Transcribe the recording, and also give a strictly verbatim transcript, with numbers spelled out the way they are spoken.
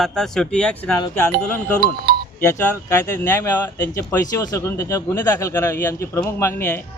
आता शेवटी या क्षणी आलो की आंदोलन करून याच्यावर काहीतरी न्याय मिळावा, त्यांचे पैसे वसूल करून त्यांच्यावर गुन्हे दाखल करावे, ही आमची प्रमुख मागणी आहे.